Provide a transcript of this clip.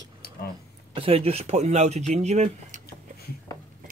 Oh. So just putting loads of ginger in.